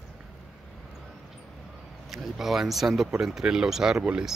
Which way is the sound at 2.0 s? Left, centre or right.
Centre.